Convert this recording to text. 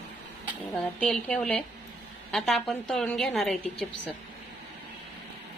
हे बघा, तेल ठेवलंय. आता आपण तळून घेणार आहे ती चिप्स.